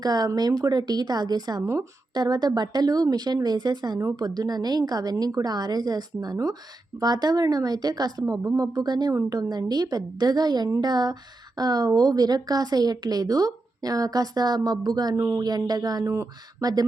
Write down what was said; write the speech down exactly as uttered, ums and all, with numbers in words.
ఇంకా మేము కూడా టీ తాగేసాము. తర్వాత బట్టలు మిషన్ వేసేసాను పొద్దుననే, ఇంకా అవన్నీ కూడా ఆరేసేస్తున్నాను. వాతావరణం అయితే కాస్త మబ్బు మబ్బుగానే ఉంటుందండి. పెద్దగా ఎండ ఓ విరక్కాసేయట్లేదు, కాస్త మబ్బుగాను ఎండగాను మధ్య.